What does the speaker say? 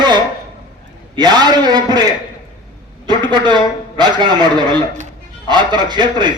ಯಾರು ಒಬ್ಬರೇ ದುಡ್ಡು ಕೊಟ್ಟು ರಾಜಕಾರಣ ಮಾಡಿದವರಲ್ಲ, ಆ ತರ ಕ್ಷೇತ್ರ ಇದು.